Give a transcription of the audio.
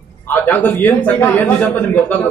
ಆ ಜಾಗದಲ್ಲಿ ಏನ್ ಸತ್ಯ ಏನ್ ನಿಜ ಅಂತ ನಿಮ್ಗೆ ಗೊತ್ತಾಗುತ್ತೆ.